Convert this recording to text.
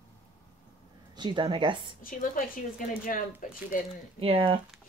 She's done, I guess. She looked like she was going to jump, but she didn't. Yeah.